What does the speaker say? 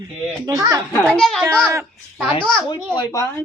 ต้องจับต้องจับ สามดวง โอ้ยปล่อยไป